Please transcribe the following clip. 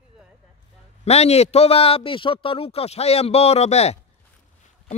Menjél tovább, és ott a lukas helyen balra be.